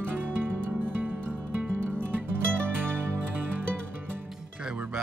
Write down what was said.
Okay, we're back.